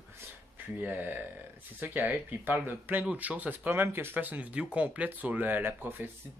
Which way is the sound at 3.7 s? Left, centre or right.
Right.